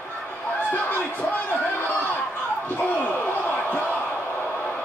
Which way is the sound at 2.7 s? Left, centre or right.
Left.